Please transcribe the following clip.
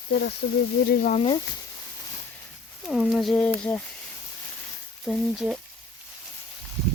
Teraz sobie wyrywamy. Mam nadzieję, że będzie.